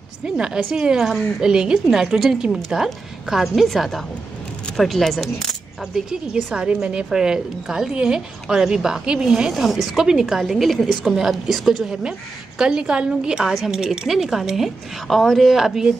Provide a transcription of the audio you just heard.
जिसमें ऐसे हम लेंगे नाइट्रोजन की मिकदार खाद में ज़्यादा हो, फर्टिलाइज़र में। आप देखिए कि ये सारे मैंने निकाल दिए हैं और अभी बाकी भी हैं, तो हम इसको भी निकाल लेंगे, लेकिन इसको मैं अब इसको जो है मैं कल निकाल लूँगी। आज हमने इतने निकाले हैं और अब ये।